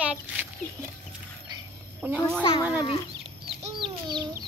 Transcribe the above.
Punya mama yang mana, Bi? Ini.